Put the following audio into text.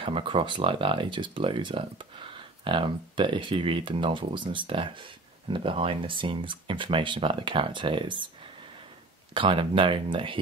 Come across like that, he just blows up. But if you read the novels and stuff and the behind the scenes information about the character, it's kind of known that